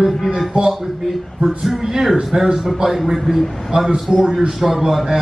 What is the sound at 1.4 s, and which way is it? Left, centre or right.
A man's voice, centre.